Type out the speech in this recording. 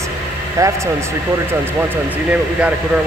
Half tons, three-quarter tons, one tons, you name it, we got it. Go to our